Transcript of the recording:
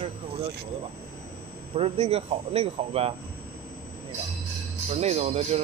是客户要求的吧？不是那个好，那个好呗。那个。不是那种的，就是。